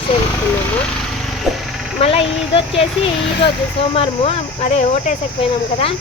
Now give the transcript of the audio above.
చేస్తున్నాము. మళ్ళీ ఇది వచ్చేసి ఈరోజు సోమవారము, అదే ఓటేసకపోయినాం కదా.